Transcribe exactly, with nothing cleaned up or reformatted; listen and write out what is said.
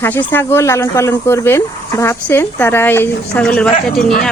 খাসি ছাগল লালন পালন করবেন ভাবছেন, তারা এই ছাগলের বাচ্চাটি নিয়ে।